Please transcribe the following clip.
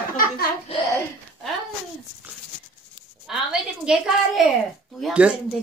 Ahmet'im gel gari. Duyan benim.